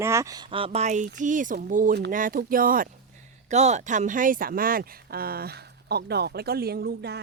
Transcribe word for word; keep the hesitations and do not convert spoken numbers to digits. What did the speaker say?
นะคะใบที่สมบูรณ์นะทุกยอด ก็ทำให้สามารถ ออกดอกและก็เลี้ยงลูกได้